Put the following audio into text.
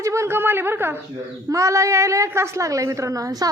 पण कमाल आहे बरं का, मला यायला एक तास लागलाय मित्रांनो.